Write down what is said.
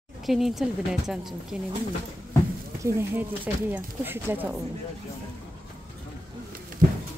كاينين حتى البنات، هانتوما كاينين مني، كاينه هادي حتى هي، كلشي 3 اورو.